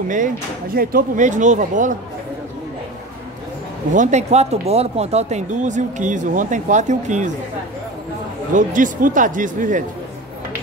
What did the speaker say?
Meio, ajeitou pro meio de novo a bola. O Rony tem 4 bolas, o Pontal tem 2 e o 15. O Rony tem 4 e o 15. Jogo disputadíssimo, viu, gente?